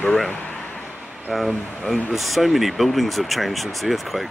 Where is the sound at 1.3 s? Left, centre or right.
Centre.